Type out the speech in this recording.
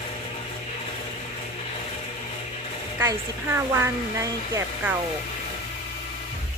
ไก่ 15 วันในแกบเก่า